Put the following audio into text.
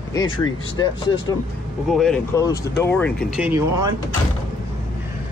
Entry step system. We'll go ahead and close the door and continue on.